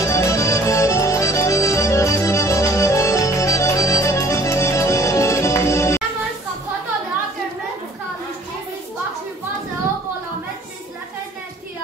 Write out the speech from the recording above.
(no speech)